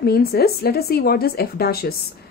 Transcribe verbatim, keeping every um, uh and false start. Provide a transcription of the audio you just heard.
Means is, let us see what this f dash is.